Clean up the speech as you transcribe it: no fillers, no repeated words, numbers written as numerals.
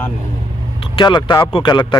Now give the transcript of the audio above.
तो क्या लगता है आपको, क्या लगता है?